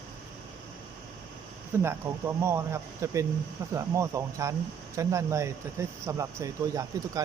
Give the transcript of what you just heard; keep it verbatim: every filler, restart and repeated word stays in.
ลักษณะของตัวหม้อนะครับ จะเป็นลักษณะหม้อสองชั้น ชั้นด้านในจะใช้สำหรับใส่ตัวอย่างที่ต้องการ